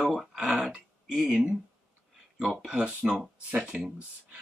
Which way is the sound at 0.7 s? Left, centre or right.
Right.